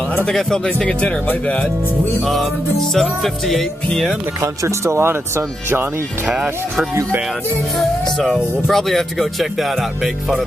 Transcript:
I don't think I filmed anything at dinner, my bad. 7:58 p.m. The concert's still on. It's some Johnny Cash tribute band. So we'll probably have to go check that out and make fun of